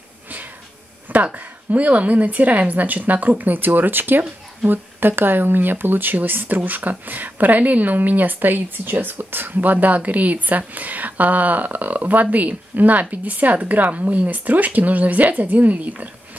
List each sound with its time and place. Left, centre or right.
1.3 s a woman's voice: right